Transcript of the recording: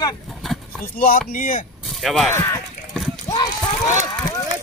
सुसलो आप नहीं है। शाबाश।